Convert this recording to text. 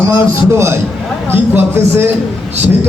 আমার ছোট ভাই কি করতেছে সেইটা।